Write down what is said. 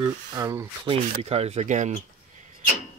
Clean because, again,